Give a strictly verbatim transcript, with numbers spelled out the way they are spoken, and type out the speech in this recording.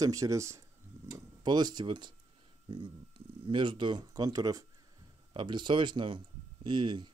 Через полости вот между контуров облицовочного и.